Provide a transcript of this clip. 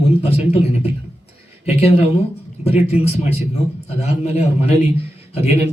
1% ನೆನಪಿಲ್ಲ. ಯಾಕೆಂದರೆ ಅವನು ಬರೀ ಡ್ರಿಂಕ್ಸ್ ಮಾಡಿಸಿದ್ನು. ಅದಾದಮೇಲೆ ಅವ್ರ ಮನೇಲಿ ಅದೇನೇನು.